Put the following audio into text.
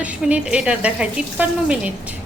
Minute, এটার দেখায় 53 minute.